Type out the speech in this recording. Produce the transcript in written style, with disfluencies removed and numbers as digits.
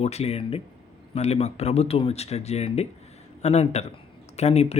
ఓట్లు వేయండి, మళ్ళీ మాకు ప్రభుత్వం వచ్చేటట్టు చేయండి అని అంటారు. కానీ.